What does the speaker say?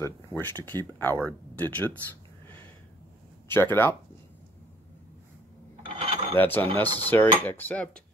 That wish to keep our digits. Check it out. That's unnecessary, except